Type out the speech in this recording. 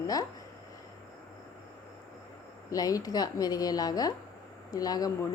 లైట్గా మెదిగేలాగా ఇలాగ.